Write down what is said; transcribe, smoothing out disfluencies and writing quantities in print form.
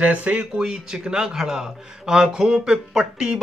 जैसे कोई चिकना घड़ा, आंखों पे पट्टी।